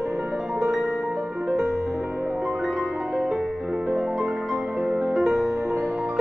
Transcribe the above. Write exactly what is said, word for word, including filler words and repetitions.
(no speech)